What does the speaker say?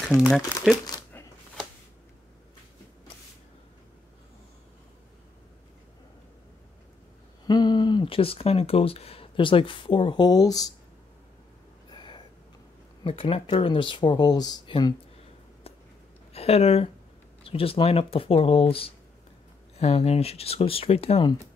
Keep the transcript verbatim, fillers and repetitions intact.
Connect it. Hmm, it just kind of goes, there's like four holes in the connector and there's four holes in the header. So just line up the four holes and then it should just go straight down.